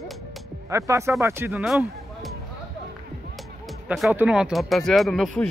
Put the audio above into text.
Vai passar batido não? Tá alto no alto, rapaziada. O meu fugiu.